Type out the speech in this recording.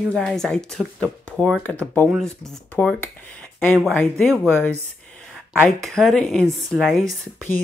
You guys, I took the pork, the boneless pork, and what I did was I cut it in slice pieces.